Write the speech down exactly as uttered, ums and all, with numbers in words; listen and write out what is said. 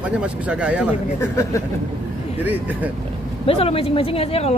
Pokoknya masih bisa gaya lah gitu. Jadi Berarti selalu matching-matching ya sih ya kalau.